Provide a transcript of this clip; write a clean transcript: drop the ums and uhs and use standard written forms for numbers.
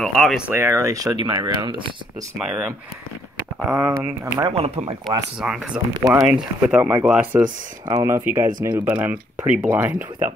Well, obviously, I already showed you my room. This is my room. I might want to put my glasses on because I'm blind without my glasses. I don't know if you guys knew, but I'm pretty blind without